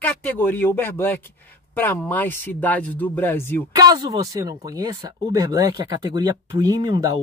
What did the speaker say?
Categoria Uber Black para mais cidades do Brasil. Caso você não conheça, Uber Black é a categoria premium da